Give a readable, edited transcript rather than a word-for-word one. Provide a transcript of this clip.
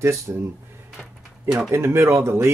This and, you know, in the middle of the